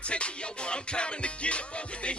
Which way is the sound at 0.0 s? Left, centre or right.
Left.